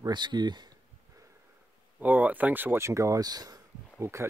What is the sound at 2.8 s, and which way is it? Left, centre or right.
Speech, right.